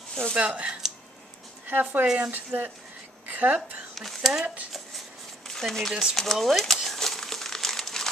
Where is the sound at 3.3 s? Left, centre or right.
Right.